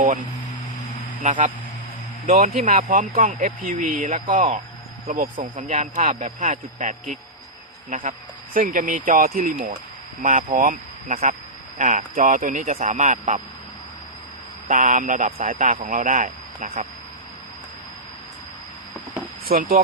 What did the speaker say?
รน นะครับ โดรนที่มาพร้อมกล้อง FPV แล้วก็ระบบส่งสัญญาณภาพแบบ 5.8 กิก นะครับ ซึ่งจะมีจอที่รีโมทมาพร้อมนะครับ จอตัวนี้จะสามารถปรับ ตามระดับสายตาของเราได้นะครับ ส่วนตัว